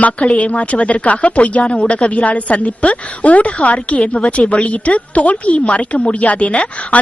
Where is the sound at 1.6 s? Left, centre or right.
Left.